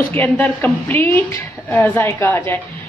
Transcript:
उसके अंदर कंप्लीट जायका आ जाए।